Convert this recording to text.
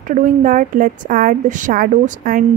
After doing that, let's add the shadows and